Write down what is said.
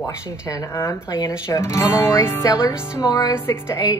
Washington. I'm playing a show at Pomeroy Cellars tomorrow, 6 to 8.